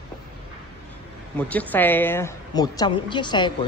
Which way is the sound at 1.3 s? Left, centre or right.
Centre.